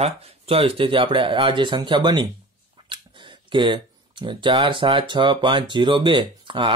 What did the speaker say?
24. તેથી આપણે આ જે સંખ્યા બની કે 4 7 6 5 0 2, આ.